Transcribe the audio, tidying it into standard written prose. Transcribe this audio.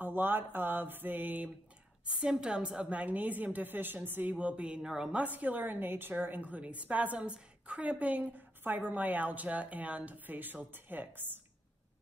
A lot of the symptoms of magnesium deficiency will be neuromuscular in nature, including spasms, cramping, fibromyalgia, and facial tics.